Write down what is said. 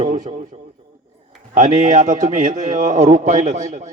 शकू. आणि आता तुम्ही हे तर रूप पाहिलंच.